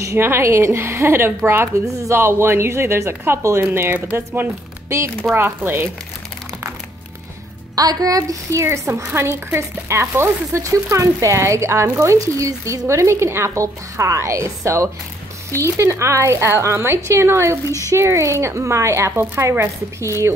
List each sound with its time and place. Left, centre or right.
0.0 s speech: right
7.7 s speech: right